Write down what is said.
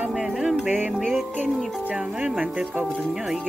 다음에는 메밀 깻잎장을 만들 거거든요. 이게.